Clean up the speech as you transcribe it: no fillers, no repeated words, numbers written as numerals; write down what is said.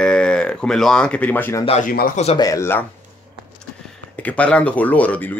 Come lo ha anche per i Magi Randagi, ma la cosa bella è che parlando con loro di